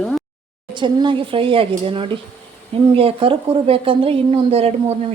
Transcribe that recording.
ಚೆನ್ನಾಗಿ ಫ್ರೈ ಆಗಿದೆ ನೋಡಿ. ನಿಮಗೆ ಕರುಕುರು ಬೇಕಂದರೆ ಇನ್ನೊಂದು 2-3 ನಿಮಿಷ.